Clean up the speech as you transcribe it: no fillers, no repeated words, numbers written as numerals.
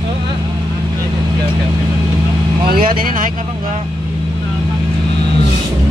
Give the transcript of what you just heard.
Mau lihat ini naik apa enggak?